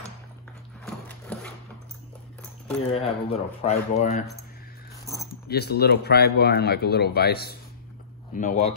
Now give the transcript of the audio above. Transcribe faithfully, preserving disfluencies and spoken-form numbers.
Here I have a little pry bar. Just a little pry bar and like a little vise, Milwaukee.